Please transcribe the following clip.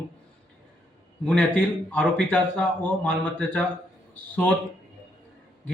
गुन्ह्यातील आरोपिताचा व मालमत्तेचा शोध.